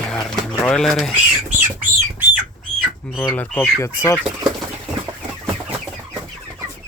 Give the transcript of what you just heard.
Гарні бройлери. Бройлер Коп 500.